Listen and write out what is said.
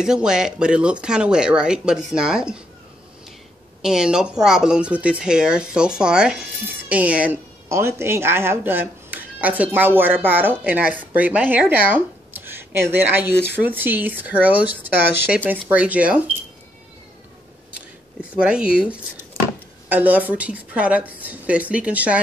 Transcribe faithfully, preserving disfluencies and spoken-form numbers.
Isn't wet, but it looks kind of wet, right? But it's not. And no problems with this hair so far. And only thing I have done, I took my water bottle and I sprayed my hair down. And then I used Fructis Curls uh, Shape and Spray Gel. This is what I used. I love Fructis products. They're sleek and shiny.